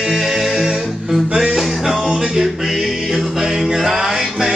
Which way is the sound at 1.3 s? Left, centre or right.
Right.